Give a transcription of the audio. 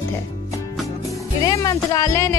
है। गृह मंत्रालय ने।